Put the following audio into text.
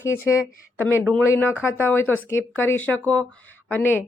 છે. તમે ડુંગળી ન ખાતા હોય તો સ્કીપ કરી શકો અને.